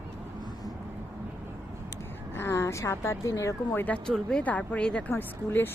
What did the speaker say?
7-8 দিন এরকম ওয়েদার চলবে। তারপরে এই দেখো স্কুলের।